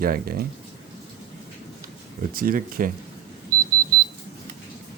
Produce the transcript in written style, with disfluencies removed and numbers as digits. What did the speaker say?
어찌 이렇게.